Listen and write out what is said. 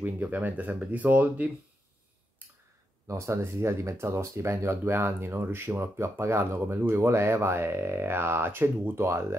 Quindi ovviamente sempre di soldi. Nonostante si sia dimezzato lo stipendio da 2 anni, non riuscivano più a pagarlo come lui voleva e ha ceduto al